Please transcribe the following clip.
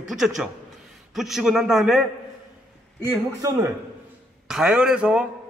붙였죠. 붙이고 난 다음에 이 흑선을 가열해서.